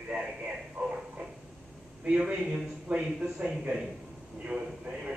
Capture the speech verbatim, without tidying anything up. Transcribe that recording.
That again. Over. The Iranians played the same game. U S. Navy.